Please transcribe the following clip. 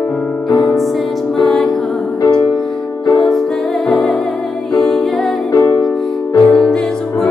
And set my heart aflame in this world.